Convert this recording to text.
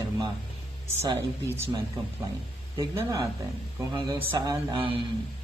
Sa impeachment complaint. Tignan natin kung hanggang saan ang